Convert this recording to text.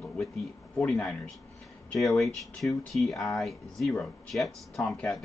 With the 49ers. JOH 2TI 0 Jets, Tomcat.